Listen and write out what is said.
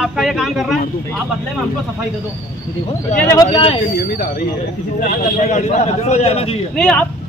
आपका ये काम कर रहा है, आप बदले में हमको सफाई दे दो। ये देखो क्या है, नियमित आ रही है, नहीं आप।